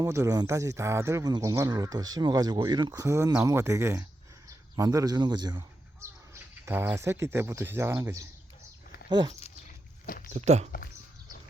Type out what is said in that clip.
나무들은 다시 다 넓은 공간으로 또 심어 가지고 이런 큰 나무가 되게 만들어 주는 거죠. 다 새끼 때부터 시작하는 거지. 가자. 덥다.